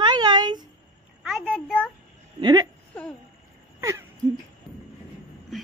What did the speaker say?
Hi guys. ଆରେ।